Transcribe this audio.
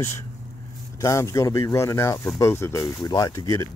The time's going to be running out for both of those. We'd like to get it